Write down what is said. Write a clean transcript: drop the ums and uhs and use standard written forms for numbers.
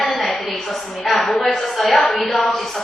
하는 아이들이 있었습니다. 뭐가 있었어요? Without.